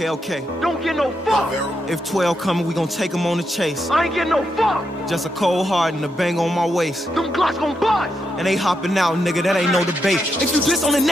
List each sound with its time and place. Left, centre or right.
0.6 s speech: centre